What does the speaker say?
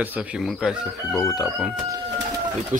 Să fi mâncat și să fi băut apă. E cu